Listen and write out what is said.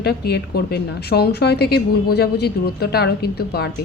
Create করবেন না। সংশয় থেকে ভুল বোঝাবুঝি দূরত্বটা আরও কিন্তু বাড়বে।